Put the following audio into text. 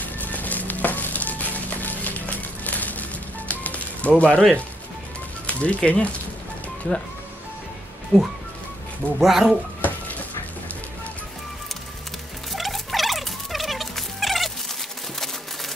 Bau baru ya? Jadi kayaknya coba. Bau baru.